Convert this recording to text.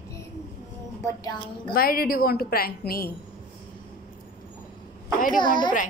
Batanga. Why did you want to prank me? Why do you want to prank?